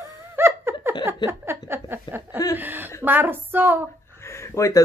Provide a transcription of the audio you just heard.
Marso. Wait.